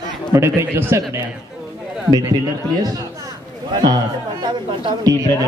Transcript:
नोडे कोई जोसेफ ने midfielder players और टीम रे।